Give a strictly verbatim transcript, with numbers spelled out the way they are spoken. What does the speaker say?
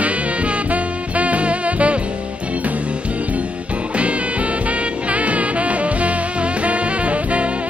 (no speech)